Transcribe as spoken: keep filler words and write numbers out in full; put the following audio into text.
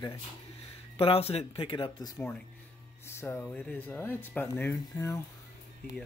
But I also didn't pick it up this morning. So it is, uh, it's about noon now. The